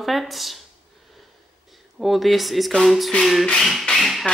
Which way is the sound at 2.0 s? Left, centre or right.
Centre.